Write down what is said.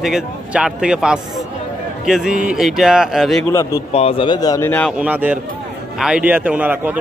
থেকে 4 থেকে 5 কেজি এইটা রেগুলার দুধ পাওয়া যাবে। জানি না ওনাদের আইডিয়াতে ওনারা কত।